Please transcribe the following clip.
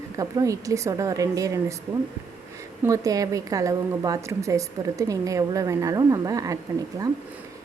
அதுக்கப்புறம் இட்லி சோடா ரெண்டே ரெண்டு ஸ்பூன். உங்கள் தேவைக்கு அளவு, உங்கள் பாத்ரூம் சைஸ் பொறுத்து நீங்கள் எவ்வளோ வேணாலும் நம்ம ஆட் பண்ணிக்கலாம்.